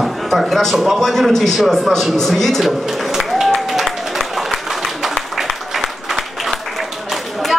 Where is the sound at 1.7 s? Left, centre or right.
Centre.